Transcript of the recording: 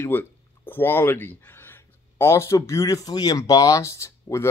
With quality. Also beautifully embossed with